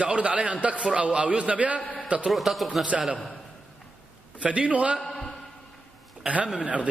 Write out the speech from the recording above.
عرض عليها أن تكفر أو يزنى بها تترك نفسها له، فدينها أهم من عرضها.